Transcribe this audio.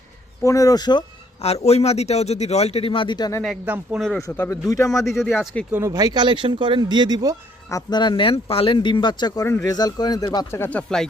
1500। আর ওই মাদিটাও যদি royal teddy মাদিটা নেন একদম 1500। তবে দুইটা মাদি যদি আজকে কোনো ভাই কালেকশন করেন দিয়ে দিব, আপনারা নেন, পালেন, ডিম বাচ্চা করেন, রেজাল্ট করেন, এদের বাচ্চা কাচ্চা ফ্লাই।